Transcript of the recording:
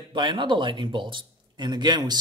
By another lightning bolt. And again, we